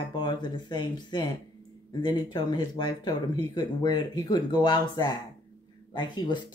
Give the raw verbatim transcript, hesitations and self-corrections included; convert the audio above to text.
Bars of the same scent. And then he told me his wife told him he couldn't wear it, he couldn't go outside. Like he was.